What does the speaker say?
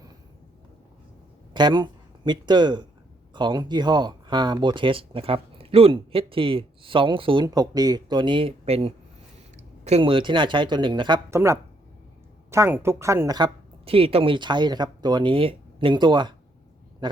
Clamp meter ของยี่ห้อ Habotest นะครับ รุ่น HT 206D ตัวนี้เป็น เครื่องมือที่น่าใช้ตัวหนึ่งนะครับสำหรับ ช่างทุกท่านนะครับที่ต้องมีใช้นะครับตัวนี้ 1 ตัว